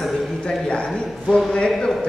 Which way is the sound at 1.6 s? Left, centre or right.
Centre.